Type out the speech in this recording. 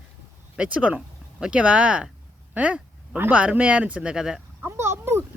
வச்சுக்கணும். ஓகேவா? ரொம்ப அருமையாக இருந்துச்சு இந்த கதை. அம்பு அம்பு.